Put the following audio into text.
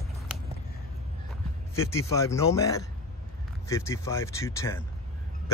55 Nomad, 55 210.